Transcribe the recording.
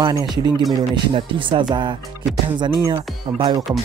Ya shilingi milioni 29 za Kitanzania ambayo.